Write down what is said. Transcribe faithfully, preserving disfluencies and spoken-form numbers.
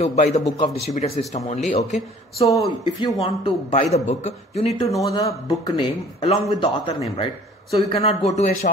To buy the book of distributed system only. Okay, so if you want to buy the book, you need to know the book name along with the author name, right? So you cannot go to a shop.